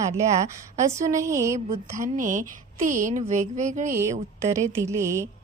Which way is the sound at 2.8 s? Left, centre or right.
Right.